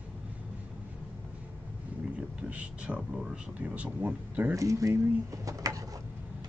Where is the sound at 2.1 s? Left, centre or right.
Centre.